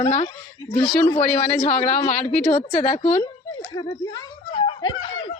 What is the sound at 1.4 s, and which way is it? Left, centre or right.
A woman's voice, left.